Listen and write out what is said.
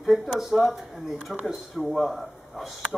Picked us up and they took us to a store.